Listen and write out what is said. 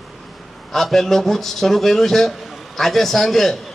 આ પહેલું બૂથ શરૂ કર્યું છે. આજે સાંજે.